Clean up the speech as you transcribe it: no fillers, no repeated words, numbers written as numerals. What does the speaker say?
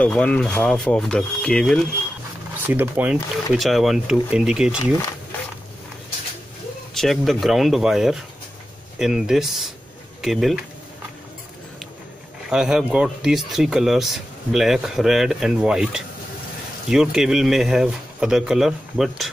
One half of the cable. See the point which I want to indicate you. Check the ground wire in this cable. I have got these three colors, black, red and white. Your cable may have other color, but